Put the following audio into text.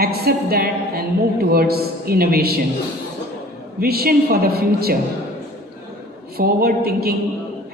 Accept that and move towards innovation. Vision for the future. Forward thinking.